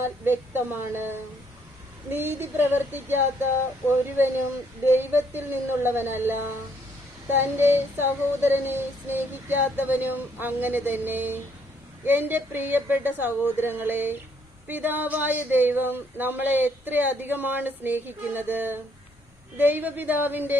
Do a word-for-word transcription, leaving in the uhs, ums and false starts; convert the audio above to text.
വ്യക്തമാണ്. നീതി പ്രവർത്തിക്കാത്ത ഒരുവനും ദൈവത്തിൽ നിന്നുള്ളവനല്ല. തന്റെ സഹോദരനെ സ്നേഹിക്കാത്തവനും അങ്ങനെ തന്നെ. എന്റെ പ്രിയപ്പെട്ട സഹോദരങ്ങളെ, പിതാവായ ദൈവം നമ്മളെ എത്രയധികമാണ് സ്നേഹിക്കുന്നത്. ദൈവപിതാവിന്റെ.